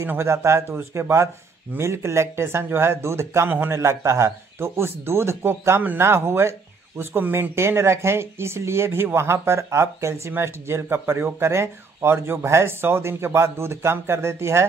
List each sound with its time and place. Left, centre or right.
0.0 s speech: right
3.4 s speech: right
3.7 s speech: right
7.5 s speech: right